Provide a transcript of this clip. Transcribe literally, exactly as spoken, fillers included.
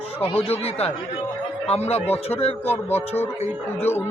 সহযোগিতায় আমরা বছরের পর বছর এই পুজো।